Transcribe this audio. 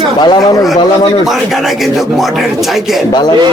বালা মানুষ, বালা মানুষ। মার্কাটা কিন্তু মোটর সাইকেল। বালা।